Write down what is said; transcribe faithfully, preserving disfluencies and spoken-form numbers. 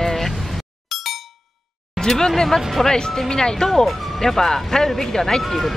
自分でまずトライしてみないとやっぱ頼るべきではないっていうこと。